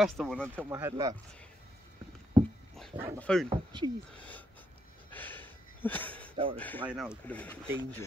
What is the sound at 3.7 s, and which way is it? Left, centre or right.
Speech, centre.